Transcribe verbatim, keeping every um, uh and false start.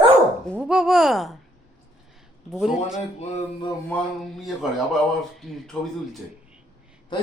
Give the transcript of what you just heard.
ও বাবা, বল। সমানে ইয়ে করে, আবার আবার ছবি তুলছে।